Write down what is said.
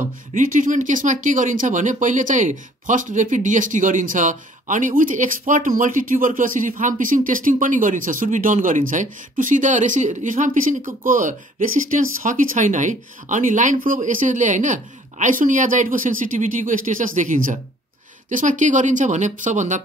रिट्रिटमेन्ट केसमा के गरिन्छ भने पहिले चाहिँ first rapid DST गरिन्छ, अनि with Xpert multituberculosis rifampicin testing पनि गरिन्छ, should be done गरिन्छ है, to see the रिफाम्पिसिनको resistance छ कि छैन है। अनि लाइन प्रोब एसेले होइन आइसोनियाजाइडको सेन्सिटिभिटीको स्टेटस देखिन्छ। त्यसमा के गरिन्छ भने सबभन्दा।